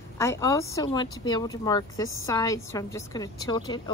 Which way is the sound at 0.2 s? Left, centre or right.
Centre.